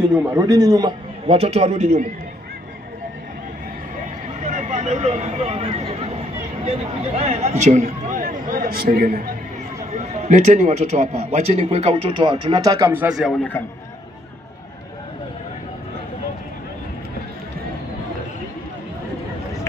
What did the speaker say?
Nyuma, rudini nyuma, watoto warudi nyuma. Njoni, songeni. Leteni watoto hapa, wacheni kuweka utoto wao. Tunataka mzazi aonekane.